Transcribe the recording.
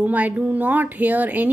I do not hear any.